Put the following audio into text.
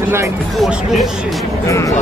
94 school shit.